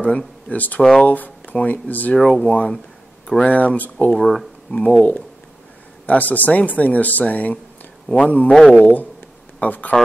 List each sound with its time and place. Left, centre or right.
0.5 s speech: left
2.1 s speech: centre
2.4 s speech: left
4.1 s speech: centre
4.6 s speech: centre
6.0 s speech: left